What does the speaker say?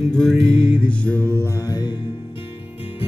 Breathe is your life.